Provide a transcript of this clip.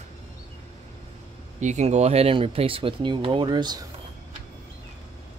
You can go ahead and replace with new rotors.